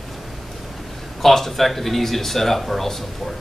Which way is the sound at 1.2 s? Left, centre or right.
Centre.